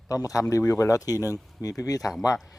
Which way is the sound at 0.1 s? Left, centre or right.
Left.